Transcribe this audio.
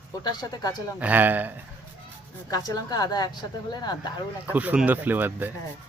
ওটার সাথে কাঁচা লঙ্কা। হ্যাঁ, কাঁচা লঙ্কা আদা একসাথে হলে না দারুণ একটা খুব সুন্দর ফ্লেভার দেয়। হ্যাঁ।